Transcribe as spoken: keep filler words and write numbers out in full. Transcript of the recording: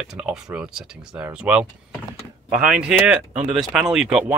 And off-road settings there as well. Behind here, under this panel, you've got